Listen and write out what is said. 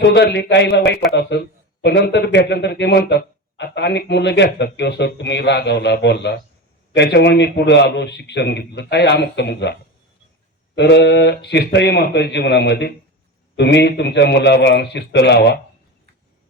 सुधारली, काहीला वाईट वाटत असेल, पण नंतर भेटल्यानंतर ते म्हणतात, आता अनेक मुलं भेटतात किंवा सर तुम्ही रागावला, बोलला, त्याच्यामुळे मी पुढे आलो, शिक्षण घेतलं, काही अमुक तमुक झालं. तर शिस्त ही महत्वाची जीवनामध्ये. तुम्ही तुमच्या मुलाबाळांना शिस्त लावा.